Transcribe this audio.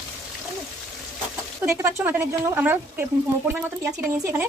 তো দেখতে পাচ্ছ মাটনের জন্য আমরা পরিমাণ মতন পেঁয়াজ কেটে নিয়েছি। এখানে।